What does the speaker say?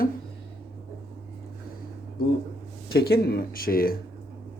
Bu kekin mi şeyi?